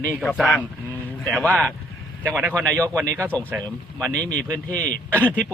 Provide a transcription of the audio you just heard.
นี่ก็สร้าง แต่ว่าจังหวัดนครนายกวันนี้ก็ส่งเสริม วันนี้มีพื้นที่ ที่